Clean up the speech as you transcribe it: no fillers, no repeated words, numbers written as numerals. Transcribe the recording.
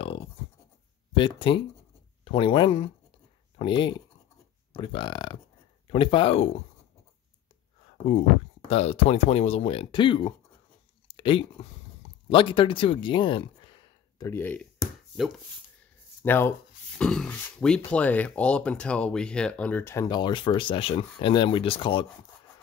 15, 21, 28, 45, 24. Ooh, that 2020 was a win. 2, 8, lucky 32 again. 38. Nope. Now, we play all up until we hit under $10 for a session, and then we just call it.